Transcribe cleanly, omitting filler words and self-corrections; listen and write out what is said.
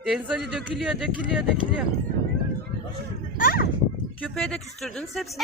Deniz Ali dökülüyor, dökülüyor, dökülüyor. Köpeğe de küstürdünüz hepsini.